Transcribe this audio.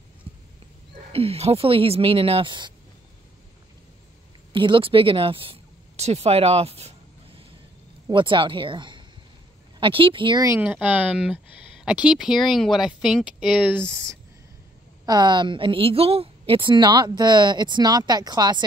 Hopefully he's mean enough. He looks big enough to fight off what's out here. I keep hearing what I think is an eagle. It's not that classic.